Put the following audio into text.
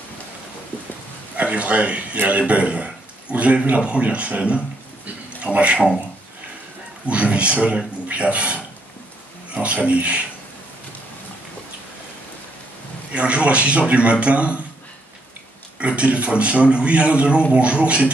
Elle est vraie et elle est belle. Vous avez vu la première scène, dans ma chambre, où je vis seul avec mon Piaf, dans sa niche. Et un jour, à 6 heures du matin, le téléphone sonne. Oui, Alain Delon, bonjour, c'est